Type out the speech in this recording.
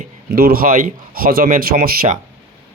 দূর হয় হজমের সমস্যা।